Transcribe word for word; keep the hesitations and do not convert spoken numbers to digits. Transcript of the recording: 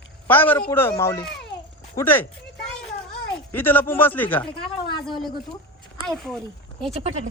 पाय बरं पुढं माऊली कुठे? इथे लपून बसली का? का बरं वाजवले ग तू? आहे पोरी याचे फटाकडे.